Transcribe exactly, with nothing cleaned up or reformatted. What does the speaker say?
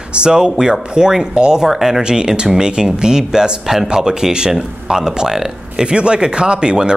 So we are pouring all of our energy into making the best pen publication on the planet. If you'd like a copy when they're